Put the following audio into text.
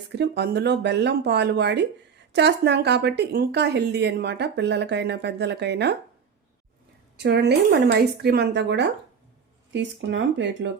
Cream అందులో బెల్లం పాలు వాడి చేస్తున్నాం కాబట్టి ఇంకా హెల్దీ అనమాట, పిల్లలకైనా పెద్దలకైనా. చూడండి, మనం ఐస్ క్రీమ్ అంతా కూడా తీసుకున్నాం ప్లేట్లో.